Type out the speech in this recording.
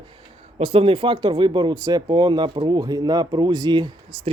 Основний фактор вибору — це по напрузі.